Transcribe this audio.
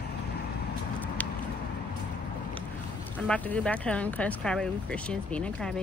I'm about to get back home because Crybaby Christian's being a crybaby.